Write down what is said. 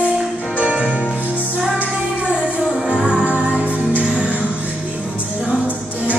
Serve me with your life now. He wants it all today.